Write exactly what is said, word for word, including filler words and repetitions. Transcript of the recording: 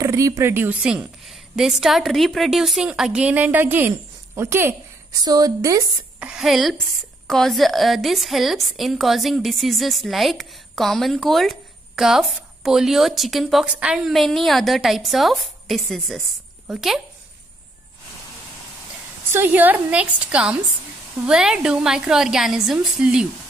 Reproducing. They start reproducing again and again. Okay, so this helps cause uh, this helps in causing diseases like common cold, cough, polio, chickenpox and many other types of diseases. Okay. So here next comes, where do microorganisms live?